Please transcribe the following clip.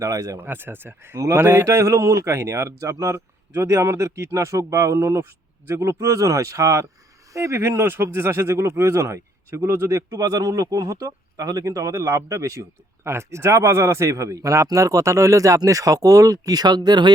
দাঁড়ায় যায় আমাদের। আচ্ছা আচ্ছা। মূলত এটাই হলো মূল কাহিনী। আর আপনার যদি আমাদের কীটনাশক বা অন্য অন্য যেগুলো প্রয়োজন হয়, সার, এই বিভিন্ন সবজি চাষে যেগুলো প্রয়োজন হয়, সেগুলো যদি একটু বাজার মূল্য কম হতো তাহলে কিন্তু আমাদের লাভটা বেশি হতো। আচ্ছা, যা বাজার আছে এইভাবেই। মানে আপনার কথাটা হলো যে আপনি সকল কৃষকদের হয়ে।